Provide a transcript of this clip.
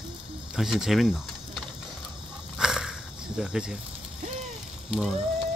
당신 재밌나? 진짜 그지? 뭐.